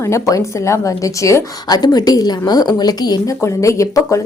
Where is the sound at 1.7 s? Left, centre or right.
Left.